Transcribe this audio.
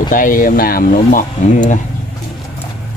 Tay em làm nó mỏng như này.